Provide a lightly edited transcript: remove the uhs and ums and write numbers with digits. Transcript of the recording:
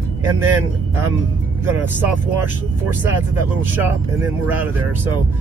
And then I'm gonna soft wash four sides of that little shop, and then we're out of there. So